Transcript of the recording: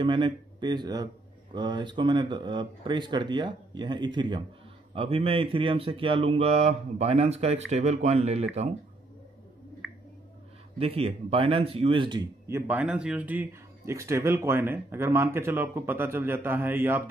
मैंने इसको मैंने प्रेस कर दिया, यह है इथेरियम। अभी मैं इथेरियम से क्या लूँगा, बाइनेंस का एक स्टेबल कॉइन ले लेता हूँ। देखिए बाइनेंस यूएसडी, ये बाइनेंस यूएसडी एक स्टेबल कॉइन है। अगर मान के चलो आपको पता चल जाता है या आप